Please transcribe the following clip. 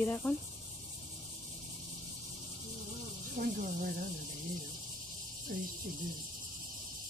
See that one? There's one going right under the ear, but he's too big.